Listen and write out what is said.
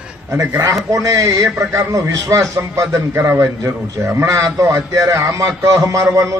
અને ગ્રાહકોને એ પ્રકારનો વિશ્વાસ સંપાદન કરાવવાની જરૂર છે. હમણાં તો અત્યારે આમાં કહ મારવાનું.